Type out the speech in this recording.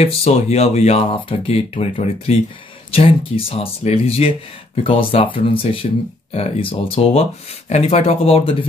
So here we are after GATE 2023. चैन की सांस ले लीजिए because the afternoon session is also over. And if I talk about the